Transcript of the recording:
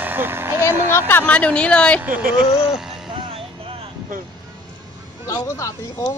ไอเอ็มมึงเอากลับมาเดี๋ยวนี้เลย เราก็สาตีโค้ง